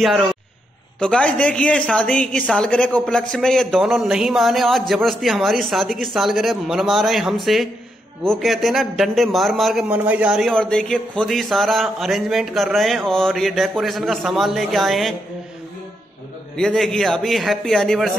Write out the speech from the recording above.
यार। तो गाइस देखिए, शादी की सालगिरह के उपलक्ष्य में ये दोनों नहीं माने, आज जबरदस्ती हमारी शादी की सालगिरह मनवा रहे हैं हमसे। वो कहते हैं ना, डंडे मार मार के मनवाई जा रही है। और देखिए खुद ही सारा अरेंजमेंट कर रहे हैं और ये डेकोरेशन का सामान लेके आए हैं। ये देखिए अभी हैप्पी एनिवर्सरी।